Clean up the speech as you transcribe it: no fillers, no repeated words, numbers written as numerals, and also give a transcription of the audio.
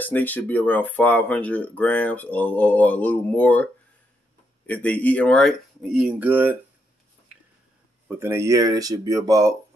Snake should be around 500 grams or a little more if they eating right and eating good. Within a year, they should be about